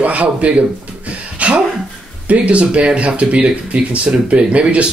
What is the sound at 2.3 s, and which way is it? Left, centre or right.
Speech, right.